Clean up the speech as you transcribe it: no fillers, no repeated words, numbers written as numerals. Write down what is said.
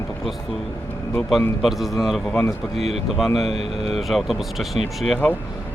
Po prostu był pan bardzo zdenerwowany, podirytowany, że autobus wcześniej przyjechał.